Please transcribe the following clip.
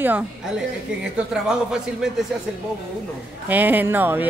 Ale, es que en estos trabajos fácilmente se hace el bobo uno. No, bien.